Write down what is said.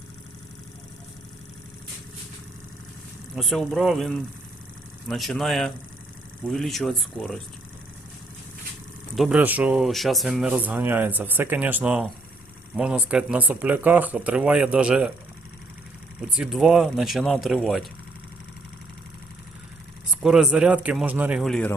Ось я убрав, він починає увеличувати скорость. Добре, що зараз він не розганяється. Все, звісно, можна сказати, на сопляках, отриває даже оці два, починає отривати. Скорость зарядки можна регулировать.